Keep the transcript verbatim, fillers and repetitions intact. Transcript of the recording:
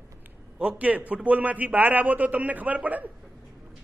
Okay, ફૂટબોલમાંથી બહાર આવો તો તમને ખબર પડે ને.